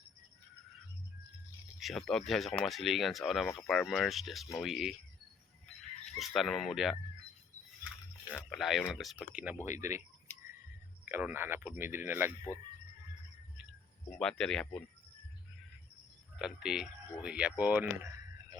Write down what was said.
Shout out diha sa akong mga silingan sa una mga farmers des Mawii. Musta naman mo diha? Na, palayo na tas pagkinabuhi diri. Karon naa na pud mi diri nalagpot. Kumbate hapon. Tanti buhi yapon.